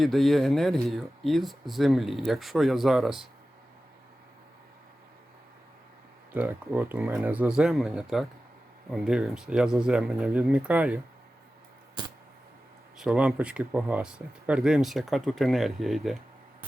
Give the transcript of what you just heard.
Дає енергію із землі. Якщо я зараз. Так, от у мене заземлення, так? От дивимося, я заземлення відмикаю. Все, лампочки погасли. Тепер дивимося, яка тут енергія йде.